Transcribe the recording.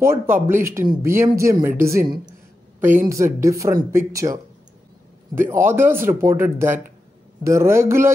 Report published in BMJ Medicine paints a different picture. The authors reported that the regular